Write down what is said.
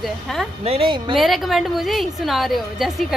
हैं? नहीं नहीं, मेरे कमेंट मुझे ही सुना रहे हो जैसी।